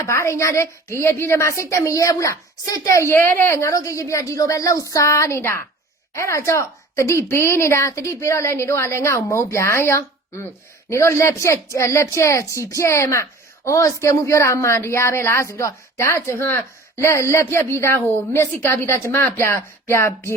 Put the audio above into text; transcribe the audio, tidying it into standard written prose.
ဘာတွေညာတယ်။ ကရင်ပြည်နယ်မှာ စစ်တပ်မရဲဘူးလား။ စစ်တပ်ရဲတယ်။ ငါတို့ကရင်ပြည်နယ် ဒီလိုပဲ လုပ်စားနေတာ။ အဲ့ဒါကြောင့် သတိပေးနေတာ။ သတိပေးတော့လဲ နင်တို့ကလည်း ငါ့ကိုမုန်းပြန်ရော။ နင်တို့လက်ဖြတ် ခြေဖြတ်မှ အော် စကဲမူပြောတာ အမှန်တရားပဲလားဆိုပြီးတော့ ဒါက ကျွန်တော် လက်ဖြတ်ပြီးသား ဟို မျက်စိကန်းပြီးသား ကျမပြန်ပြင်